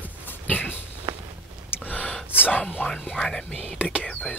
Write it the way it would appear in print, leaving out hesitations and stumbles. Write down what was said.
Someone wanted me to give a